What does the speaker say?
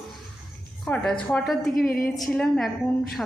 কটা 6টার দিকে বেরিয়েছিলাম, এখন।